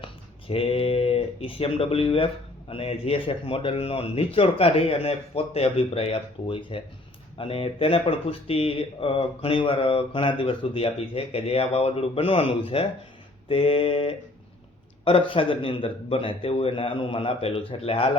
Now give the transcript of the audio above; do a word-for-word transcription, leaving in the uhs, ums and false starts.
જે ઈસીએમડબલ્યુએફ અને જીએસએફ મોડલનો નિચોડ કાઢી અને પોતે અભિપ્રાય આપતું હોય છે અને તેને પણ પુષ્ટિ ઘણીવાર ઘણા દિવસ સુધી આપી છે કે જે આ વાવાઝોડું બનવાનું છે તે અરબ સાગરની અંદર બને તેવું એને અનુમાન આપેલું છે. એટલે હાલ.